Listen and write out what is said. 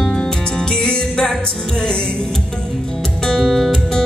To get back to me.